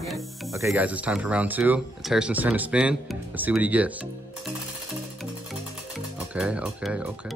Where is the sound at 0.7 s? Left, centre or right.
Centre.